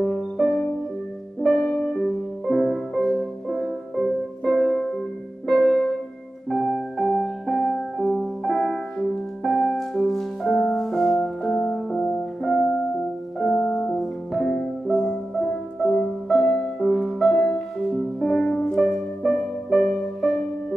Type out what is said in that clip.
(no speech)